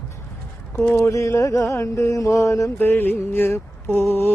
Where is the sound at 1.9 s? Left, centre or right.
Left.